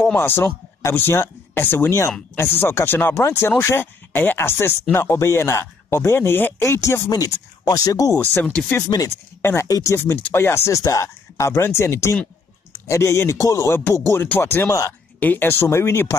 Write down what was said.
Performance no, abusua, ɛsɛ w'ani a ɛsɛ sɛ ɔka kyerɛ no. Aberanteɛ no, hwɛ, ɛyɛ assist na ɔbɛyɛ na ɔbɛyɛ na ɛyɛ 80th minute, ɔhyɛ goal 75th minute, ɛna 80th minute ɔyɛ assist a aberanteɛ ne team ɛde ɛyɛ Nicolo ɛbɔ goal no to atene mu a AS Roma ɛwi nipa.